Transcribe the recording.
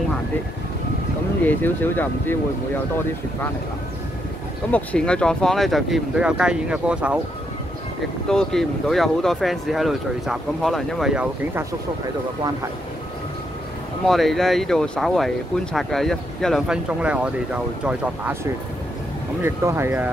閒啲。咁夜少少就唔知會唔會有多啲船翻嚟啦。咁目前嘅狀況呢，就見唔到有街演嘅歌手，亦都見唔到有好多 fans 喺度聚集。咁可能因為有警察叔叔喺度嘅關係。咁我哋咧呢度稍為觀察嘅一兩分鐘呢，我哋就再作打算。咁亦都係。